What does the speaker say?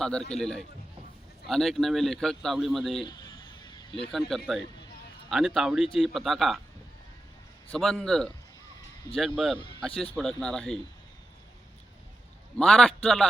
सादर केलेले आहे. अनेक नवे लेखक तावडीमध्ये लेखन करतायत आणि तावडीची पताका सबंध जगभर अशीच फडकणार आहे. महाराष्ट्राला.